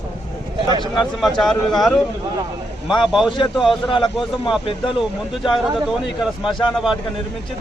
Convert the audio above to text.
లక్ష్మీనరసింహాచార్యులు గారు మా భవిష్యత్తు అవసరాల కోసం మా పెద్దలు ముందు జాగ్రత్తతోని ఇక్కడ శ్మశాన వాటిక నిర్మించి.